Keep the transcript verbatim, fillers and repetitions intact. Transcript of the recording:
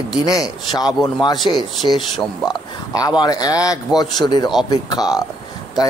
দিনে শ্রাবণ মাসের শেষ সোমবার, আবার এক বছরের অপেক্ষা। তাই।